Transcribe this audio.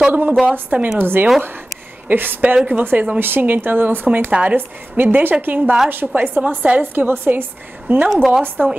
Todo mundo gosta, menos eu. Eu espero que vocês não me xinguem tanto nos comentários. Me deixa aqui embaixo quais são as séries que vocês não gostam.